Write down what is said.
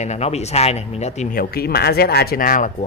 Là nó bị sai này, mình đã tìm hiểu kỹ mã ZA trên A là của.